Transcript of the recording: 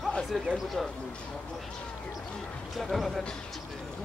Asi regai mbotaura zvimwe zvakakosha. Tichagara vakati.